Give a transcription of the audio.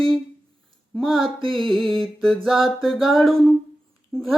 मातीत जात गाडून.